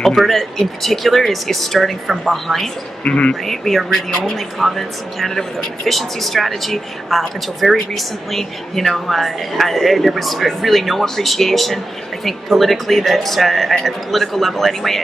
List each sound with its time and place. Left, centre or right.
0.1 s speech: centre
3.0 s speech: left
3.4 s speech: centre